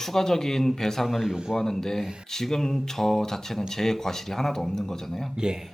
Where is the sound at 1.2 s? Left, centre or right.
Centre.